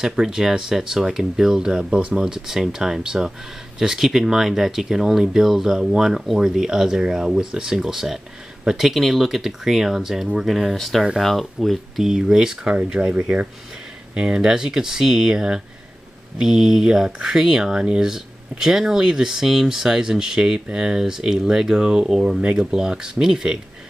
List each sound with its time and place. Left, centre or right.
0.0 s speech: centre
12.7 s speech: right